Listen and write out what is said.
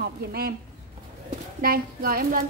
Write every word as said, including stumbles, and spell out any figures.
Một dùm em. Đây, rồi em lên.